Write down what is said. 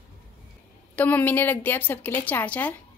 तो मम्मी ने रख दिया अब सबके लिए चार चार।